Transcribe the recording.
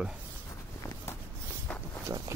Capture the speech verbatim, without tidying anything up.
Tak.